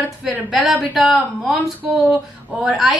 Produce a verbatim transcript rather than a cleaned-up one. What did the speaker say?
फिर बेला beta, moms को और आई।